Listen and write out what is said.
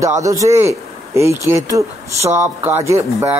দ্বাদশে এই কেতু সব কাজে।